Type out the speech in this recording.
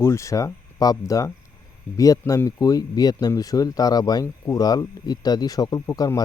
গুলশা, পাবদা, ভিয়েতনামি কই, ভিয়েতনামি শৈল, তারাবাইং, কুড়াল ইত্যাদি সকল প্রকার মাছ।